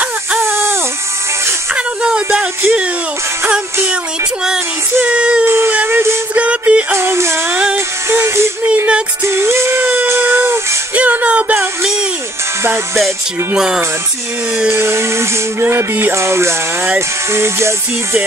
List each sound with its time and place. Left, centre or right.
0.5 s music: right
1.7 s a sound: centre
5.0 s a sound: centre
5.7 s a sound: right
6.3 s music: centre
6.9 s music: right
8.6 s music: centre
9.3 s music: right
11.0 s music: right
12.6 s music: right
14.7 s music: right
15.6 s music: right